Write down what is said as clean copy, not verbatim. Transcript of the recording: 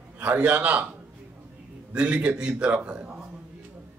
हरियाणा दिल्ली के तीन तरफ है।